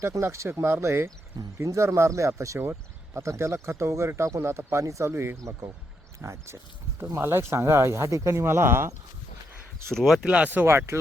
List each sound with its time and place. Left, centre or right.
0.0 s speech: right
5.1 s speech: right
5.4 s speech: right
9.9 s speech: centre
10.2 s speech: centre
10.5 s speech: right